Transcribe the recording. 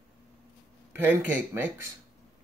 Pancake mix.